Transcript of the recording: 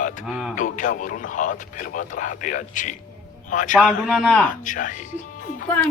डोक्यावरून हात फिरवत राहते आजी माझ्या पांडू नाना. मुलांच्याही.